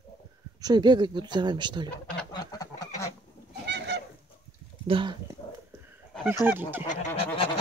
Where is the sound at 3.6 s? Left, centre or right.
Right.